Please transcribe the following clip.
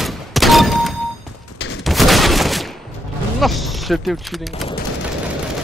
Nossa, acertei o tiro, hein?